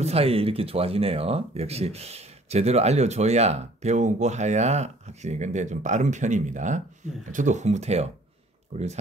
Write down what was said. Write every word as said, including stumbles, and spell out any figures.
사이에 이렇게 좋아지네요. 역시 제대로 알려줘야 배우고 하야 확실히. 근데 좀 빠른 편입니다. 네. 저도 흐뭇해요. 그리고.